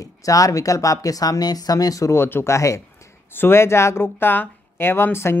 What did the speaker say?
चार विकल्प आपके सामने, समय शुरू हो चुका है। स्वयं जागरूकता एवं।